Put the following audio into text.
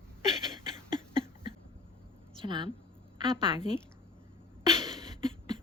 ฉลาม อ้าปากสิ